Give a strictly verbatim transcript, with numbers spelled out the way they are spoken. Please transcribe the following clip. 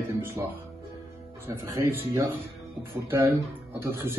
In beslag. Zijn vergeefse jacht op fortuin had het gezin.